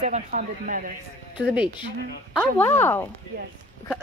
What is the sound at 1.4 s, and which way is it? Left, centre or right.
Speech, centre.